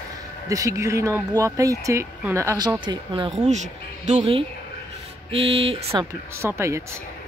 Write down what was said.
Des figurines en bois pailletées, on a argenté, on a rouge, doré et simple, sans paillettes.